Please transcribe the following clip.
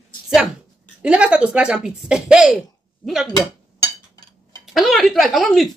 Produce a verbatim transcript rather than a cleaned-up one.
See am, you never start to scratch armpits. Hey, bring that to. I no wan eat rice, I want meat.